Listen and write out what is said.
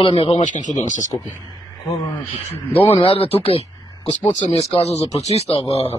Tole mi je pa majčkeno čudno vse skupaj. Domen Medved tukaj, gospod se mi je izkazal za policista v